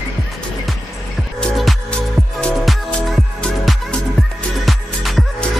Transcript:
(no speech)